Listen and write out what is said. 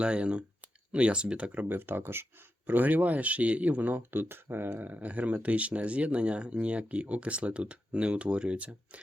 Ну, я собі так робив також. Прогріваєш її, і воно тут герметичне з'єднання, ніякі окисли тут не утворюються.